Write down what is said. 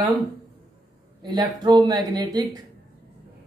Electromagnetic.